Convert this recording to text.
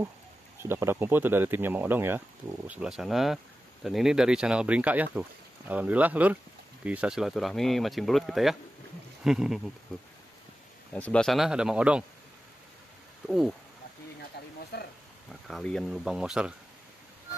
Sudah pada kumpul tuh dari timnya Mang Odong ya. Tuh sebelah sana. Dan ini dari channel Bringka ya tuh. Alhamdulillah lur, bisa silaturahmi mancing belut kita ya. Tuh. Dan sebelah sana ada Mang Odong. Tuh. Lagi ngakalin monster. Ngakalin lubang monster.